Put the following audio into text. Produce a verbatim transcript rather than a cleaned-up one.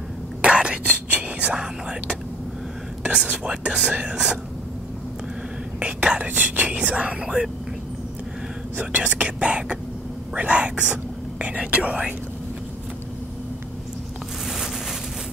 Cottage cheese omelet. This is what this is. A cottage cheese omelet. So just get back, relax, and enjoy.